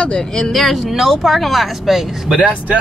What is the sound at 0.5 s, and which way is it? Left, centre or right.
Speech, centre.